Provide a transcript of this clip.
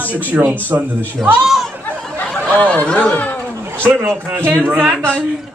6-year-old son to the show. Oh, really? Slamming all kinds of new rhymes.